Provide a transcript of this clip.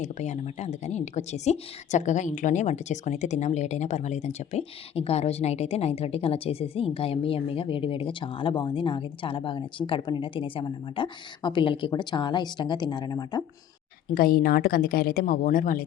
లేకపోయాను అనమాట. అందుకని ఇంటికి వచ్చేసి చక్కగా ఇంట్లోనే వంట చేసుకొని అయితే తిన్నాం. లేట్ అయినా పర్వాలేదని చెప్పి. ఇంకా ఆ రోజు నైట్ అయితే 9:30కి అలా చేసేసి ఇంకా యమ్మీ యమ్మీగా వేడి వేడిగా చాలా బాగుంది. నాకైతే చాలా బాగా నచ్చింది. కడుపు నిండా తినేసామన్నమాట. మా పిల్లలకి కూడా చాలా ఇష్టంగా తిన్నారనమాట. ఇంకా ఈ నాటు కందికాయలు అయితే మా ఓనర్ వాళ్ళు.